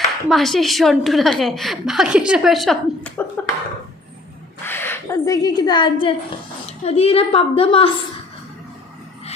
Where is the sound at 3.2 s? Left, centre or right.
Centre.